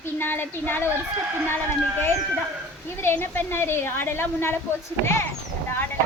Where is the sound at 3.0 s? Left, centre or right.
Left.